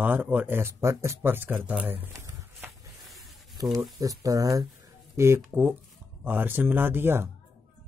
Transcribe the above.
Are और S पर स्पर्श करता है। तो इस तरह एक को आर से मिला दिया।